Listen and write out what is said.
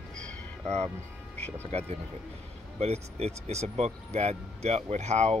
Shit, I forgot the name of it. But it's a book that dealt with how